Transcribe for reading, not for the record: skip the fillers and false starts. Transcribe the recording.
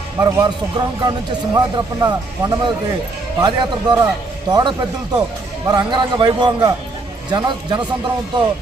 మరి వారి సుగ్రహం కాడ నుంచి సింహాద్రప్పన్న కొండ మీదకి పాదయాత్ర ద్వారా తోడ పెద్దలతో మరి అంగరంగ వైభవంగా జనసంద్రంతో.